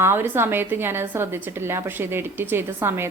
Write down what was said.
ആ ഒരു സമയത്ത് ഞാനത് ശ്രദ്ധിച്ചിട്ടില്ല. പക്ഷേ ഇത് എഡിറ്റ് ചെയ്ത സമയത്ത്.